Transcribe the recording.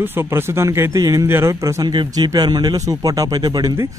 So ప్రస్తుతానికి అయితే 860 ప్రస్తుతానికి జీపీఆర్ మండీలో సూపర్ టాప్ అయితే పడింది.